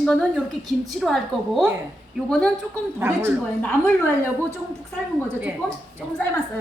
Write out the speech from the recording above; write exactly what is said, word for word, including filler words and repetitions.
거는 이렇게 김치로 할 거고 예. 요거는 조금 더 데친 나물로. 거예요. 나물로 하려고 조금 푹 삶은 거죠. 조금 예, 예. 조금 삶았어요.